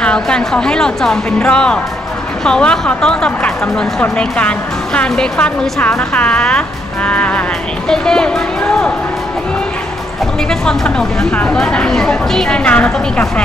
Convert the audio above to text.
ช้ากันเขาให้เราจองเป็นรอบ เพราะว่าเขาต้องจำกัดจำนวนคนในการทาน breakfast มื้อเช้านะคะไป เด็กๆมานี่ลูก ตรงนี้เป็นโซนขนมนะคะ ก็จะมีคุกกี้มีน้ำแล้วก็มีกาแฟ